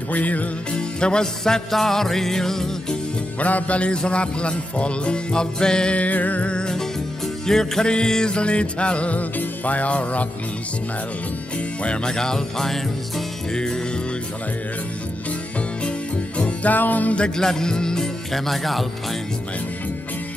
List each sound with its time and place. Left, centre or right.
0.1 s music: left
0.7 s music: left
3.3 s music: left; by 5.9 s centre
5.9 s music: left
6.4 s music: left
7.4 s music: centre; by 10.2 s left
11.8 s music: left
13.5 s music: centre
16.6 s music: left
17.4 s speech: centre
18.3 s speech: centre